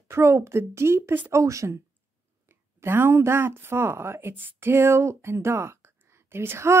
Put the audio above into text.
Probe the deepest ocean. Down that far, it's still and dark. There is hardly